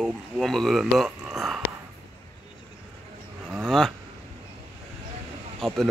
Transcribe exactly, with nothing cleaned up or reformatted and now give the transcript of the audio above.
Oben, wo haben wir sie denn da? Ah. Ab in